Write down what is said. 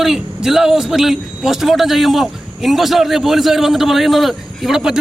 ജില്ലാ ഹോസ്പിറ്റലിൽ പോസ്റ്റ്മോർട്ടം ചെയ്യുമ്പോൾ ഇൻക്വസ്റ്റ് നടത്തിയ പോലീസുകാർ വന്നിട്ട് പറയുന്നത് ഇവിടെ പറ്റില്ല.